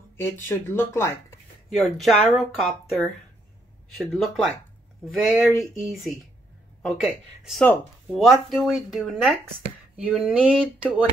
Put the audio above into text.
It should look like. Your gyrocopter should look like. Very easy. Okay, so what do we do next? You need to